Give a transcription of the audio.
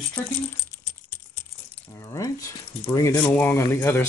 Tricky. All right, bring it in along on the other